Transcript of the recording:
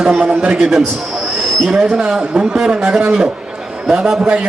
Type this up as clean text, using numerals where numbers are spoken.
మనందరికీ తెలుసు. ఈ రోజున గుంటూరు నగరంలో దాదాపుగా